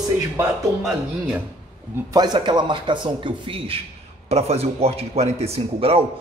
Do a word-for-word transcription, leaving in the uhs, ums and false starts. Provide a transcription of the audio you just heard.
Vocês batam uma linha, faz aquela marcação que eu fiz para fazer o corte de quarenta e cinco graus.